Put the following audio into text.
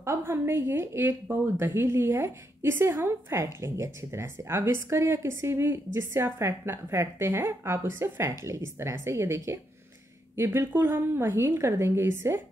अब हमने ये एक बाउल दही ली है, इसे हम फेंट लेंगे अच्छी तरह से। आप विस्कर या किसी भी जिससे आप फेंटते हैं आप उसे फेंट लें इस तरह से। ये देखिए, ये बिल्कुल हम महीन कर देंगे इसे।